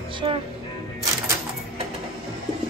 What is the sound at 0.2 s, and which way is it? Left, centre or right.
Speech, centre.